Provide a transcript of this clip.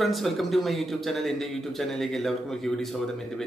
Friends, welcome to my YouTube channel. എന്റെ YouTube ചാനലിലേക്ക് എല്ലാവർക്കും ഒരിക്കൽ കൂടി സ്വാഗതം. എന്റെ പേര്